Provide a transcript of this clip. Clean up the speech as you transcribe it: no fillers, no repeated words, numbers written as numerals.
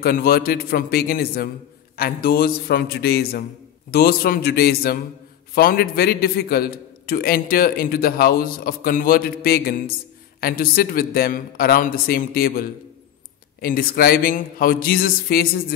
Converted from paganism and those from Judaism. Those from Judaism found it very difficult to enter into the house of converted pagans and to sit with them around the same table. In describing how Jesus faces